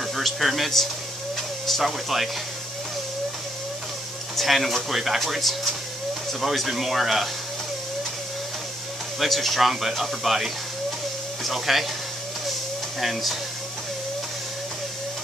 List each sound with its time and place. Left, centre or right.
0.0 s a man's voice: centre
1.9 s speech: centre
4.4 s speech: centre
9.2 s speech: centre
13.0 s speech: centre